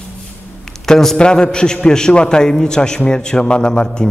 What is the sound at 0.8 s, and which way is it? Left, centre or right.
A man's voice, centre.